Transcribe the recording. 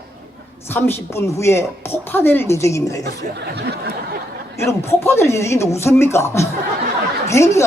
30분 후에 폭파될 예정입니다. 이랬어요. 여러분, 폭파될 예정인데 웃습니까? 비행기가.